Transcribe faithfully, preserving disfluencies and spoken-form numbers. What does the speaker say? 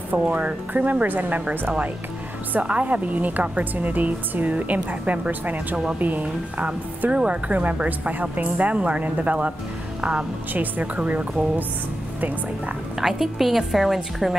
For crew members and members alike. So I have a unique opportunity to impact members' financial well-being um, through our crew members by helping them learn and develop, um, chase their career goals, things like that. I think being a Fairwinds crew